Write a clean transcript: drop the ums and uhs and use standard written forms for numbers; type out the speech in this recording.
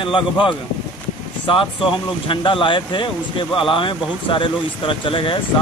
लगभग 700 हम लोग झंडा लाए थे, उसके अलावा बहुत सारे लोग इस तरह चले गए।